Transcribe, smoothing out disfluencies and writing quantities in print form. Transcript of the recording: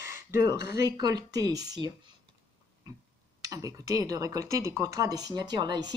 De récolter ici. Ah ben écoutez, de récolter des contrats, des signatures. Là, ici,